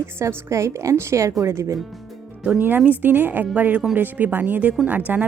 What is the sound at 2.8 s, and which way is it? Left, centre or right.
Speech, right.